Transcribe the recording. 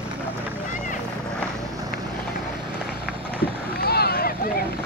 Yeah.